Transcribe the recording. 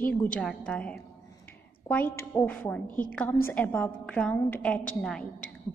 ही गुजारता है। Quite often he comes above ground at night.